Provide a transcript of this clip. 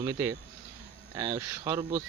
জমিতে সর্বোচ্চ।